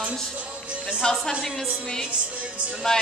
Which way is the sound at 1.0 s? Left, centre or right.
Centre.